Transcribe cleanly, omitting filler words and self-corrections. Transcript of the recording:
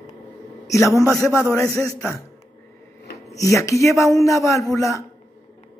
Y la bomba cebadora es esta. Y aquí lleva una válvula.